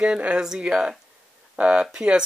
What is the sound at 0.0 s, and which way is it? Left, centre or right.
Speech, right.